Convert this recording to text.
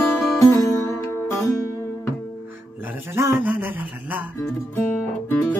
La la la la la la la la.